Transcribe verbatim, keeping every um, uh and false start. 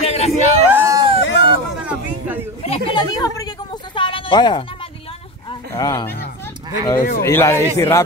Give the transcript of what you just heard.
Pero es que lo dijo porque como usted estaba hablando de personas mandilonas. Ah. Y la Daisy rápido.